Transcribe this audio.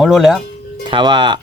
เอาโลดแล้ว ຖ້າວ່າ